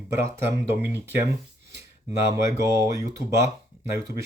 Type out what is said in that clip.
Bratem Dominikiem na mojego YouTube'a. Na YouTubie.